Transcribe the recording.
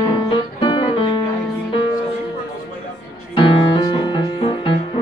(no speech)